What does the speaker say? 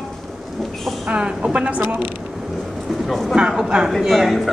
Open up some more. Open, yeah.